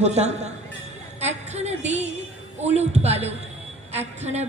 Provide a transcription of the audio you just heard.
হতাম। একখানা দিন ওলট পালট, একখানা।